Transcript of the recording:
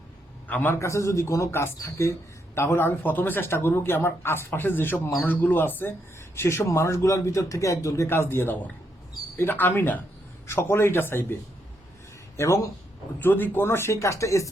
আমার কাছে যদি কোনো কাজ থাকে, তাহলে আমি প্রথমে চেষ্টা করবো কি আমার আশপাশে যেসব মানুষগুলো আছে সেসব মানুষগুলোর ভিতর থেকে একজনকে কাজ দিয়ে দেওয়ার। এটা আমি না, সকলে এটা চাইবে। এবং যদি কোনো সেই কাজটা